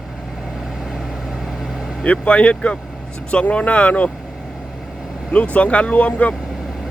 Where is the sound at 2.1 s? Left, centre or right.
Left.